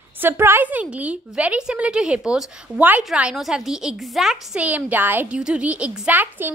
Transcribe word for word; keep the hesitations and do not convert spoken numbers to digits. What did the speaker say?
Surprisingly, very similar to hippos, white rhinos have the exact same diet due to the exact same